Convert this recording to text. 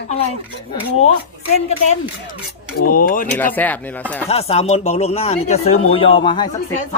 อะไร โอ้โห เส้นกระเด็น โอ้ นี่ละแซบนี่ละแซบ ถ้าสามมนบอกล่วงหน้านี่จะซื้อหมูยอมาให้สัก10